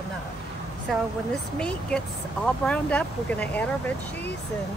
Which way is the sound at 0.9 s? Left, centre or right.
Centre.